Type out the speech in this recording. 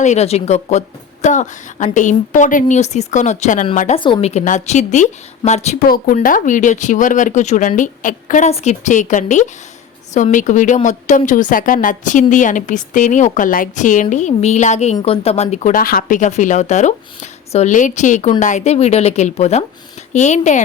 ఈరోజు ఇంకో కొత్త అంటే ఇంపార్టెంట్ న్యూస్ తీసుకొని వచ్చానమాట. సో మీకు నచ్చిద్ది, మర్చిపోకుండా వీడియో చివరి వరకు చూడండి, ఎక్కడా స్కిప్ చేయకండి. సో మీకు వీడియో మొత్తం చూశాక నచ్చింది అనిపిస్తేనే ఒక లైక్ చేయండి, మీలాగే ఇంకొంతమంది కూడా హ్యాపీగా ఫీల్ అవుతారు. సో లేట్ చేయకుండా అయితే వీడియోలోకి వెళ్ళిపోదాం. ఏంటి?